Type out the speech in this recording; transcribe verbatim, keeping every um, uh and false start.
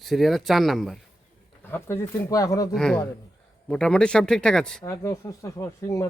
সিরিয়ালের চার number. Half KG তিন পোয়া এখনো দুধ দেওয়া যাবে। মোটামুটি সব ঠিকঠাক আছে। একদম সুস্থ সবল, শিং।